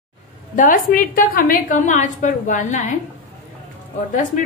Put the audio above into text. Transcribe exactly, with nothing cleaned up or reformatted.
दस मिनट तक हमें कम आंच पर उबालना है और दस मिनट।